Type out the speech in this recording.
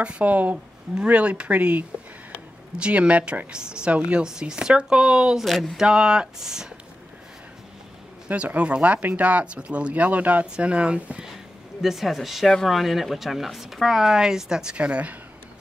Colorful, really pretty geometrics. So you'll see circles and dots. Those are overlapping dots with little yellow dots in them. This has a chevron in it, which I'm not surprised. That's kind of